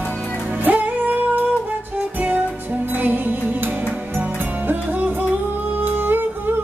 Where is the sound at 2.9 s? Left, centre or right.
Right.